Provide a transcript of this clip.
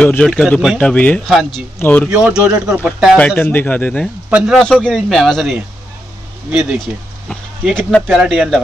Georgette का दुपट्टा भी है। हाँ जी, और प्योर जॉर्जेट का दुपट्टा है। पैटर्न दिखा देते हैं। 1500 की रेंज में है सर ये। ये देखिए, ये कितना प्यारा डिजाइन लगा।